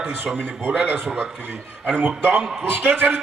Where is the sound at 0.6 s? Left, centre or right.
Right.